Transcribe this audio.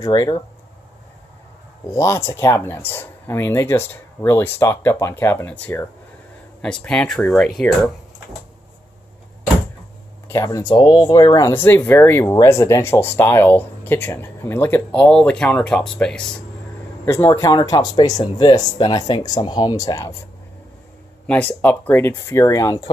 Refrigerator. Lots of cabinets. I mean, they just really stocked up on cabinets here. Nice pantry right here. Cabinets all the way around. This is a very residential style kitchen. I mean, look at all the countertop space. There's more countertop space in this than I think some homes have. Nice upgraded Furrion.